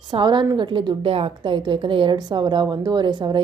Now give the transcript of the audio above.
ಸಾವಿರಾನುಗಟ್ಟಲೆ ದುಡ್ಡೇ ಆಗ್ತಾಯಿತ್ತು. ಯಾಕಂದರೆ 2000, 1500.